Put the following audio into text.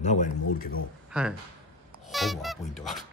名古屋にもおるけど、はい。ほぼアポイントがある。